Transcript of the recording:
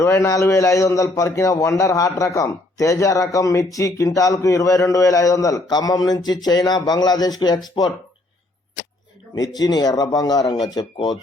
24,500 పలికిన wonder hot రకం. తేజ రకం మిర్చి క్వింటాల్కు 22,500. ఖమ్మం నుంచి చైనా, బంగ్లాదేశ్కు ఎక్స్పోర్ట్. మిర్చిని ఎర్ర బంగారంగా చెప్పుకోవచ్చు.